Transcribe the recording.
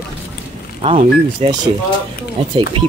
I don't use that shit. I take people.